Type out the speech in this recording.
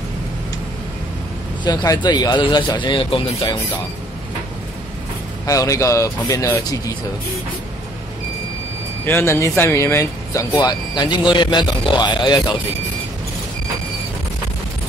现在开这里啊，这是要小心那个公正专用道，还有那个旁边的汽机车。因为南京三民那边转过来，南京公园那边转过来，要小心。